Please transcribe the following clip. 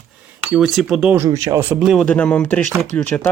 І оці подовжувачі, а особливо динамометричний ключ.